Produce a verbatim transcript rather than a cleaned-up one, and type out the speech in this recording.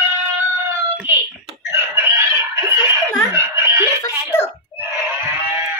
First.